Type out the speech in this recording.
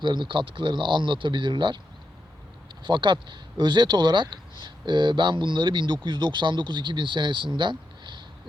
Katkılarını anlatabilirler. Fakat özet olarak ben bunları 1999-2000 senesinden